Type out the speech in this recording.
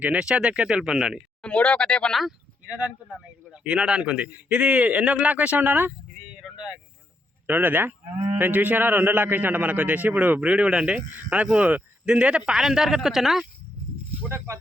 Next దగ్గర తెలుపండి. మూడవ కథ ఏపన్నా? వినడానికి ఉందన్న ఇది కూడా. ఈనాడానికి ఉంది. ఇది ఎన్నో లాక్వేషన్ ఉండానా? ఇది రెండో. రెండోదా? నేను చూసారా, రెండో లాక్వేషన్ అంటే మనకు వచ్చేసి. ఇప్పుడు బ్రీడ్ చూడండి. మనకు దీని అయితే పాలు ఎంత వరకు కట్టుకొచ్చానా? పూటకు.